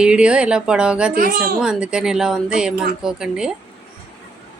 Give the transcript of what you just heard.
Video ఇలా పొడవుగా తీసాము, అందుకని ఇలా ఉంది, ఏమనుకోకండి.